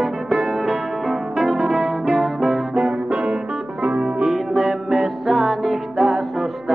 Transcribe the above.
Είναι μεσάνυχτα σωστά.